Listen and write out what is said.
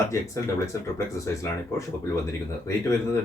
XL, XXL, XXXL സൈസിലാണ് ഇപ്പോൾ ഷോപ്പിൽ വന്നിരിക്കുന്നത്. റേറ്റ് വരുന്നത്.